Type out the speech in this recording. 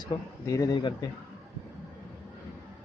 इसको धीरे धीरे करके।